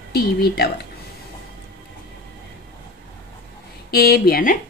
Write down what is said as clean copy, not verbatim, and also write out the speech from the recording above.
TV tower. AB ആണ്.